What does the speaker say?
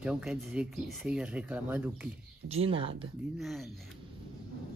Então quer dizer que você ia reclamar do quê? De nada. De nada.